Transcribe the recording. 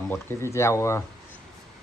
Một cái video.